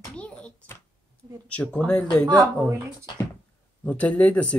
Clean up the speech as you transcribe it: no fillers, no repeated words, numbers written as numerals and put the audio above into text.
1, 2. Çokonella'yı da Nutella'yı da.